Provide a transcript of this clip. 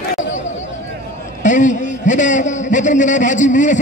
ऐं हेॾा मोहतरम जनाब हाजी मीर।